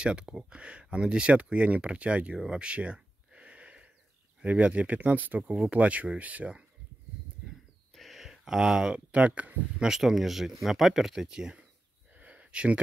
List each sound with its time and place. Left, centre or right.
0.0 s speech: centre
2.3 s a sound: centre
4.4 s speech: right
5.5 s speech: right
7.9 s a sound: centre
8.9 s speech: right
9.8 s speech: centre
11.2 s speech: centre
12.1 s a sound: right